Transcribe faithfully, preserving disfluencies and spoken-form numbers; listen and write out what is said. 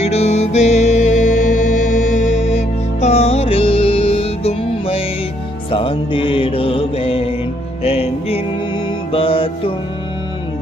பாரில் உம்மை சார்ந்திடுவேன். என் இன்ப.